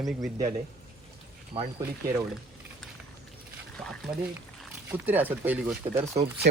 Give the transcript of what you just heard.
माध्यमिक विद्यालय माणकोली केरवडे. आतमध्ये कुत्रे असत पहिली गोष्ट तर. सो.